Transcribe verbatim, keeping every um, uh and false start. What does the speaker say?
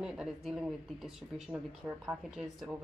That is dealing with the distribution of the care packages to over.